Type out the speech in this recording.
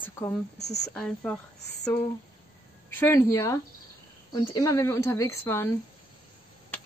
Zu kommen. Es ist einfach so schön hier. Und immer wenn wir unterwegs waren,